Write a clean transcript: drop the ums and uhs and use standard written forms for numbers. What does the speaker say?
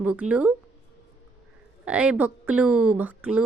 বকলু, এই বকলু বকলু।